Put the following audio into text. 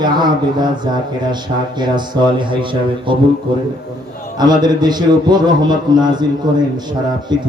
আবেদা, জাকেরা, শাকেরা, সালেহা হিসাবে কবুল করেন। আমাদের দেশের উপর রহমত নাজিল করেন, সারা পৃথিবী।